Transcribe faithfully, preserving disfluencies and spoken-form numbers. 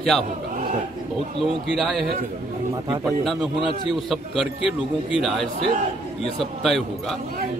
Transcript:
क्या होगा, बहुत लोगों की राय है कि पटना में होना चाहिए, वो सब करके लोगों की राय से ये सब तय होगा।